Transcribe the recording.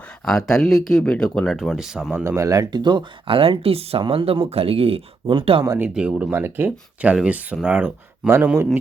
ఆ తల్లికి బిడ్డకున్నటువంటి సంబంధం ఎలాంటిదో అలాంటి సంబంధము కలిగి ఉంటామని దేవుడు మనకి చదివిస్తున్నాడు. మనము.